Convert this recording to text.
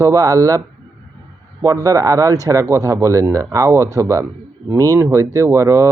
অথবা আল্লাহ পর্দার আড়াল ছাড়া কথা বলেন না। আও অথবা, মিন হইতে, ওয়ার।